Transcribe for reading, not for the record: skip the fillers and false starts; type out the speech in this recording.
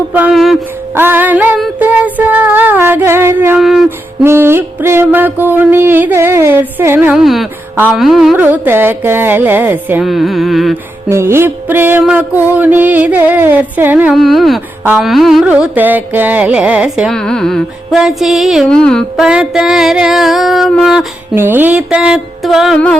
రూపం అనంత సాగరం, నీ ప్రేమకు నిదర్శనం అమృత కలశం. నీ ప్రేమకు నిదర్శనం అమృత కలశం. వచింపతరామ నీ తత్వము.